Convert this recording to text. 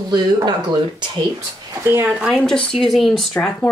Glued, not glued, taped. And I'm just using Strathmore.